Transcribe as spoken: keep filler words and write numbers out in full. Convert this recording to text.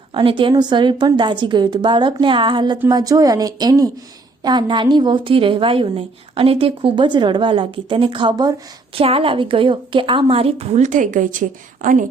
અને તેનું શરીર પણ દાઝી ગયું હતું. બાળકને આ હાલતમાં જોઈ અને એની આ નાની વહુથી રહેવાયું નહીં અને તે ખૂબ જ રડવા લાગી. તેને ખબર ખ્યાલ આવી ગયો કે આ મારી ભૂલ થઈ ગઈ છે અને.